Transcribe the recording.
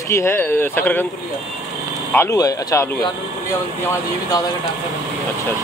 की है शकरकंद आलू है। अच्छा आलू है, आलू पुलिया बनती है हमारी, ये भी दादा के टाइम से बनती है। अच्छा।